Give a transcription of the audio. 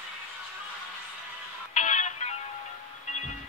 (no speech)